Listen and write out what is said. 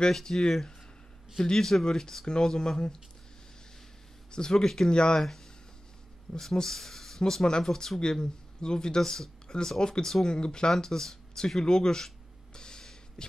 Wäre ich die Elite, würde ich das genauso machen. Es ist wirklich genial. Das muss man einfach zugeben. So wie das alles aufgezogen und geplant ist, psychologisch. Ich